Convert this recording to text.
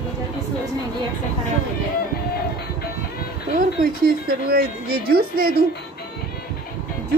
जाके सो जाएंगे, ऐसे खराब हो जाएगा। और कोई चीज़ ज़रूर है, ये जूस दे दूँ?